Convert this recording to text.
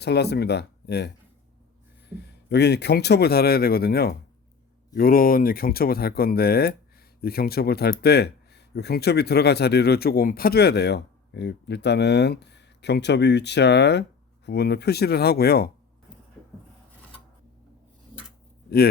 잘랐습니다. 예. 여기 경첩을 달아야 되거든요. 요런 경첩을 달 건데, 이 경첩을 달 때 이 경첩이 들어갈 자리를 조금 파줘야 돼요. 일단은 경첩이 위치할 부분을 표시를 하고요. 예.